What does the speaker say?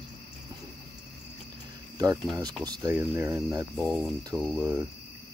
Dark Mask will stay in there in that bowl until